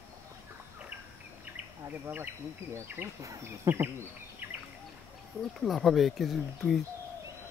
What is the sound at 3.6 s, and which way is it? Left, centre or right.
Speech, right.